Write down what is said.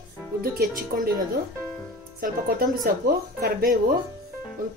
ಉದ್ದಕ್ಕೆ ಹೆಚ್ಚಿಕೊಂಡಿರೋದು, ಸ್ವಲ್ಪ ಕೊತ್ತಂಬರಿ ಸೊಪ್ಪು, ಕರಿಬೇವು, ಒಂದು.